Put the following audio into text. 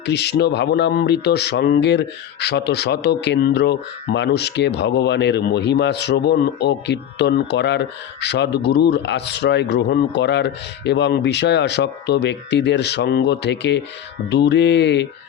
কৃষ্ণ ভাবনামৃত সঙ্গের শত শত কেন্দ্র মানুষকে ভগবানের মহিমা শ্রবণ ও কীর্তন করার, সদ্গুরুর আশ্রয় গ্রহণ করার এবং বিষয়াসক্ত ব্যক্তিদের সঙ্গ থেকে দূরে।